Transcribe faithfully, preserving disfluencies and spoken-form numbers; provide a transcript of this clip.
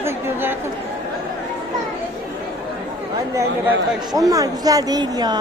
Gidiyoruz hayatım. Anne anne bak bak. Onlar güzel değil ya.